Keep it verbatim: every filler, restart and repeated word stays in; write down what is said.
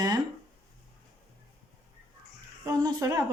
Və ondan sonra.